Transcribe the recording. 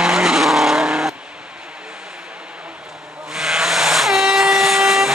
(no speech)